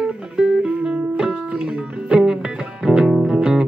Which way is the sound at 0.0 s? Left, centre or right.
Centre.